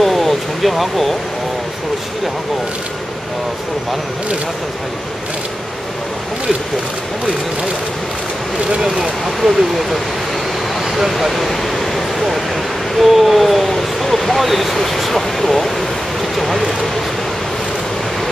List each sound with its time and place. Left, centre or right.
0.0 s vehicle: centre
8.6 s speech: centre
9.0 s speech: centre
11.1 s speech: centre